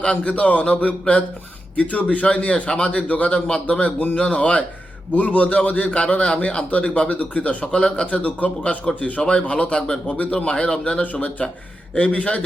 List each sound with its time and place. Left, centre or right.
0.0 s a man's voice: left
5.1 s a man's voice: left
7.7 s speech: left
8.0 s a man's voice: left
11.0 s a man's voice: left